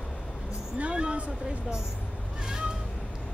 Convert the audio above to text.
Não, não, é só 3 dólares.